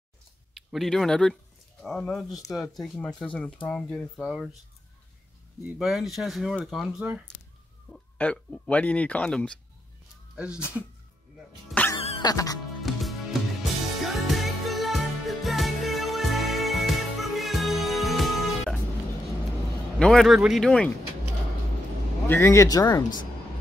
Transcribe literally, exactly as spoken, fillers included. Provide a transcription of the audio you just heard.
What are you doing, Edward? Oh no, just uh, taking my cousin to prom, getting flowers. You, by any chance, you know where the condoms are? Uh, why do you need condoms? I just... No. No, Edward, what are you doing? You're gonna get germs.